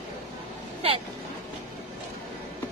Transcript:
Set.